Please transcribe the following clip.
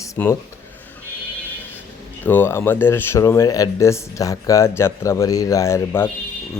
Smooth. তো আমাদের শোরুমের অ্যাড্রেস ঢাকা যাত্রাবাড়ি রায়েরবাগ।